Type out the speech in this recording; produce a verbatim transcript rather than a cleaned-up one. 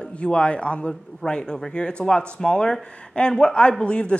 U I on the right over here. It's a lot smaller, and what I believe this